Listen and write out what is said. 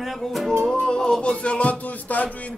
Você lota o estádio.